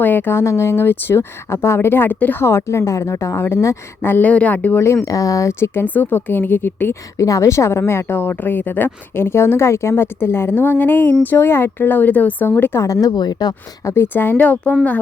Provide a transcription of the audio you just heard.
പോയേക്കാമെന്ന് അങ്ങനെ അങ്ങ് വെച്ചു. അപ്പോൾ അവിടെ ഒരു അടുത്തൊരു ഹോട്ടലുണ്ടായിരുന്നു കേട്ടോ. അവിടുന്ന് നല്ലൊരു അടിപൊളി ചിക്കൻ സൂപ്പൊക്കെ എനിക്ക് കിട്ടി. പിന്നെ അവർ ഷവർമ്മയാട്ടോ ഓർഡർ ചെയ്തത്. എനിക്കതൊന്നും കഴിക്കാൻ പറ്റത്തില്ലായിരുന്നു. അങ്ങനെ എൻജോയ് ആയിട്ടുള്ള ഒരു ദിവസവും കൂടി കടന്നു പോയി കേട്ടോ. അപ്പോൾ ഇച്ചായന്റെ ഒപ്പം.